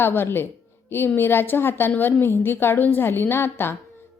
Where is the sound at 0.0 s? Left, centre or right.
Left.